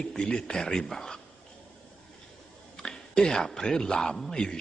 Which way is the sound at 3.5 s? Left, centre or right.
Centre.